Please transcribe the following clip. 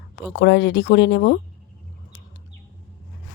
Pakora ready করে নেব।